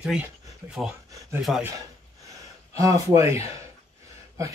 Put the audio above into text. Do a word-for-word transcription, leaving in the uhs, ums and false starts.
Three, thirty-four, thirty-five. Halfway back.